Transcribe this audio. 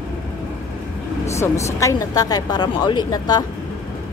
So, masakay na ta kay para mauli na ta.